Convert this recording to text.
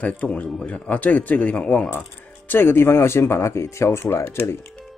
太动是怎么回事啊？这个地方忘了啊，这个地方要先把它给挑出来，这里。